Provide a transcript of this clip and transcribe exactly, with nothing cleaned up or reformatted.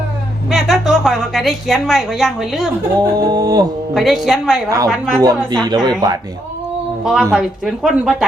แม่ตาโตข่อยข่อยก็ได้เขียนไว้ข่อยย่างข่อยลืม โอ้ ข่อยได้เขียนไว้ว่า เอา ฝันว่า ดวง โทรศัพท์ ดีแล้วเว้ย หาย บาทนี่ เพราะว่าข่อยเป็นคนบ่จ